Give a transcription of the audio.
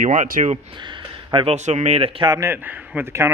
You want to. I've also made a cabinet with the counter.